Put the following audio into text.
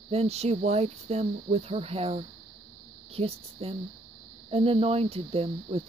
Then she wiped them with her hair, kissed them, and anointed them with